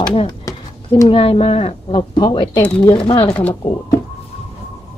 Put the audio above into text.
เนี่ย ขึ้นง่ายมากเราเพาะไว้เต็มเยอะมากเลยค่ะมะกรูด